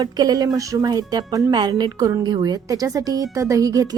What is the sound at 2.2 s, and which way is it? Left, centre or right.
A woman's voice, right.